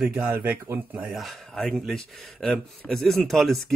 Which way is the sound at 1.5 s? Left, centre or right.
Centre.